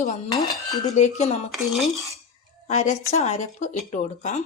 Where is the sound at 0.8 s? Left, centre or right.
Left.